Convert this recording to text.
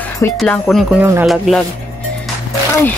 Wait lang, kunin ko yung nalaglag. Ay.